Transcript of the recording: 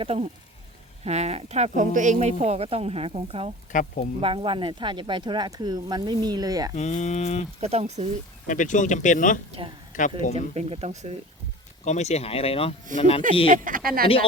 ก็ต้องหาถ้าของตัวเองไม่พอก็ต้องหาของเขา ครับผม บางวันเนี่ยถ้าจะไปธุระคือมันไม่มีเลยอ่ะ อืม ก็ต้องซื้อ มันเป็นช่วงจำเป็นเนาะ ใช่ ครับผม คือจำเป็นก็ต้องซื้อ ก็ไม่เสียหายอะไรเนาะนานๆที อันนี้